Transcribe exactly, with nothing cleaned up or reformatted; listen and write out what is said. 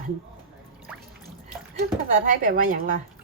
ภาษาไทยแปลว่าอย่างล่ะ